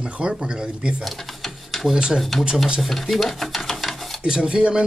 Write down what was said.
Mejor, porque la limpieza puede ser mucho más efectiva. Y sencillamente